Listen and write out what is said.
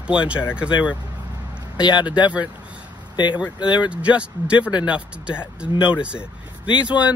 Blend cheddar because they had a different, they were just different enough to notice it. These ones.